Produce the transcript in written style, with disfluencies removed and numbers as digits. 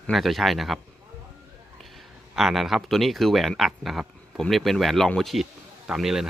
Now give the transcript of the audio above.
น่าจะใช่นะครับ นะครับ ตัวนี้คือแหวนอัดนะครับ ผมเรียกเป็นแหวนรองหัวฉีดตามนี้เลยนะ